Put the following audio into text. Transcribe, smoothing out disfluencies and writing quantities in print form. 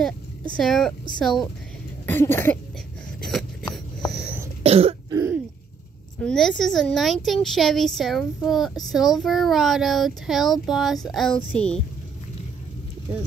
This is a 19 Chevy Silverado Tail Boss LT.